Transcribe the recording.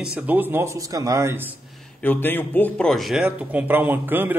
Dos nossos canais. Eu tenho por projeto comprar uma câmera.